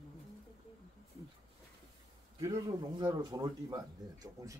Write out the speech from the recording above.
그래서 농사를 손을 떼면 안 돼. 조금씩.